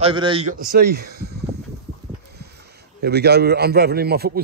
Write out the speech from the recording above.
Over there you got the sea. Here we go, we're unravelling my football.